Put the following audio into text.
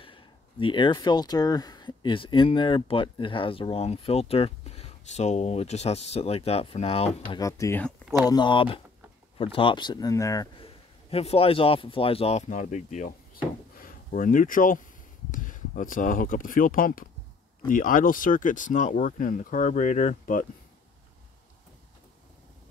The air filter is in there, but it has the wrong filter, so it just has to sit like that for now. I got the little knob for the top sitting in there. If it flies off, it flies off, not a big deal. So we're in neutral. Let's hook up the fuel pump. The idle circuit's not working in the carburetor, but